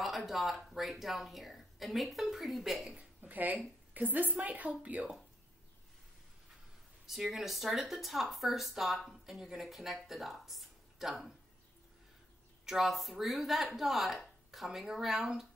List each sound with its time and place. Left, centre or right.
0.3 s speech: centre
3.0 s a woman's voice: right
7.1 s speech: centre
12.6 s speech: centre